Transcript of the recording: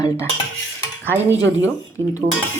ঝালটা খাইনি যদিও, কিন্তু।